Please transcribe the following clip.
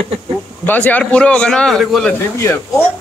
बस यार पूरा होगा ना। तेरे को लस्सी भी है।